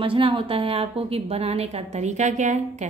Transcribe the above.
समझना होता है आपको कि बनाने का तरीका क्या है।